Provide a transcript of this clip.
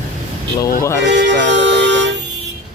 Luar banget.